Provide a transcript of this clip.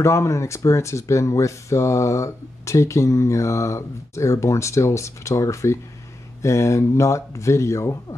Predominant experience has been with taking airborne stills photography and not video.